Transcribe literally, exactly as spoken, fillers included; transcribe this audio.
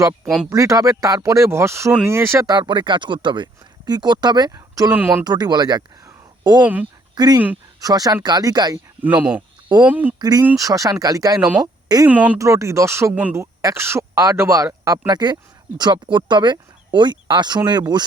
জপ কমপ্লিট হবে, তারপরে ভস্ম নিয়ে এসে তারপরে কাজ করতে হবে। কি করতে হবে চলুন মন্ত্রটি বলা যাক। ওম ক্রিং শ্মশান কালিকায় নম, ওম ক্রিং শ্মশান কালিকায় নম। এই মন্ত্রটি দর্শক বন্ধু একশো আটবার আপনাকে জপ করতে হবে ওই আসনে বসে।